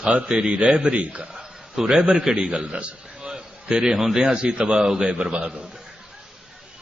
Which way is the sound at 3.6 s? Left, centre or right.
Centre.